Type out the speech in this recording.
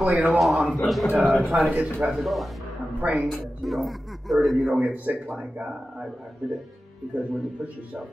Along, trying to get you past the goal line. I'm praying that you don't, 30 of you don't get sick like I predict, because when you push yourself.